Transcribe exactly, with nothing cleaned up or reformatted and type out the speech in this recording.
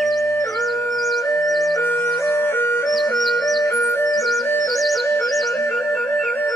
(no speech)